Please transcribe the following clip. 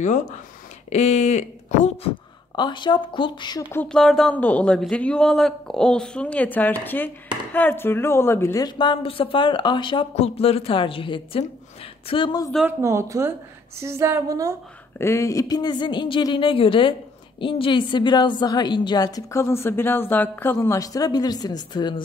Kulp, ahşap kulp, şu kulplardan da olabilir. Yuvarlak olsun yeter ki, her türlü olabilir. Ben bu sefer ahşap kulpları tercih ettim. Tığımız 4 no tığ. Sizler bunu ipinizin inceliğine göre, ince ise biraz daha inceltip kalınsa biraz daha kalınlaştırabilirsiniz tığınızı.